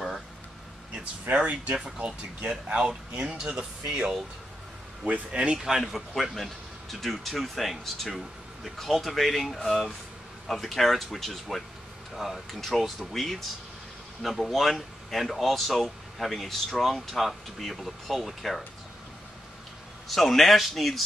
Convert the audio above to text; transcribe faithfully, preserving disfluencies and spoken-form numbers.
It's very difficult to get out into the field with any kind of equipment to do two things: to the cultivating of, of the carrots, which is what uh, controls the weeds, number one, and also having a strong top to be able to pull the carrots. So Nash needs